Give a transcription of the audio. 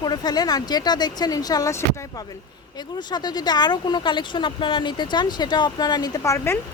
করে ফেলেন, আর যেটা দেখছেন ইনশাল্লাহ সেটাই পাবেন। এগুলোর সাথে যদি আরও কোনো কালেকশন আপনারা নিতে চান সেটাও আপনারা নিতে পারবেন।